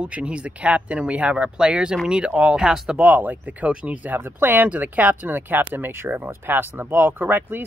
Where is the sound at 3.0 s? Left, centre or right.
Right.